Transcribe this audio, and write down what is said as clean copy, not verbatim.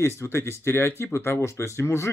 Есть вот эти стереотипы того, что если мужик